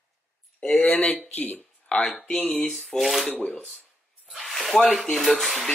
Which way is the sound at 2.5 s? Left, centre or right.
Centre.